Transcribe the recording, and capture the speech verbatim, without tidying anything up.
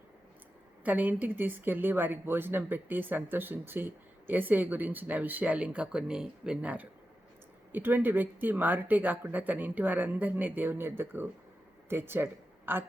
తన ఇంటికి తీసుకెళ్లి వారికి భోజనం పెట్టి సంతోషించి యేసయ్య గురించిన విషయాలు ఇంకా కొన్ని విన్నారు. ఇటువంటి వ్యక్తి మారుటే కాకుండా తన ఇంటి వారందరినీ దేవుని యొద్దకు తెచ్చాడు. ఆ.